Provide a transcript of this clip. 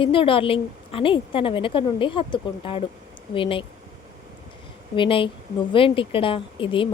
Sindhu darling అని తన వెనక నుండి హత్తుకుంటాడు వినయ్. వినయ్, నువ్వేంటిక్కడ? ఇది